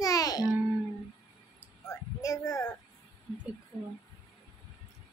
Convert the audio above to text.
देखो।